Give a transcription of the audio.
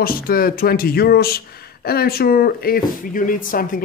Cost 20 euros, and I'm sure if you need something